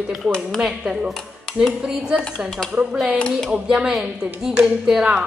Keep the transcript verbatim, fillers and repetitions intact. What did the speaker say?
Potete poi metterlo nel freezer senza problemi, ovviamente diventerà